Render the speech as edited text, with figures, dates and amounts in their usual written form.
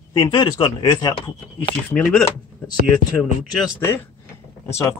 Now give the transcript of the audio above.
The inverter's got an earth output, if you're familiar with it. That's the earth terminal just there. And so I've